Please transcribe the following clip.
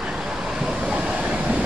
(no speech)